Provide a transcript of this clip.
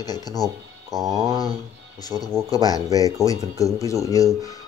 Bên cạnh thân hộp có một số thông số cơ bản về cấu hình phần cứng, ví dụ như.